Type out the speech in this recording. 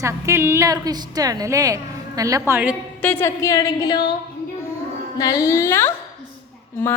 ചക്ക എല്ലാവർക്കും ഇഷ്ടമാണ് അല്ലേ? നല്ല പഴുത്ത ചക്കയാണെങ്കിലോ നല്ല.